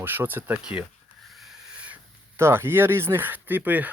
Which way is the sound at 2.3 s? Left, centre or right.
Right.